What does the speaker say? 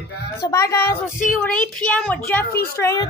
So bye guys, we'll see you at 8 p.m. with Jeffy Stranger.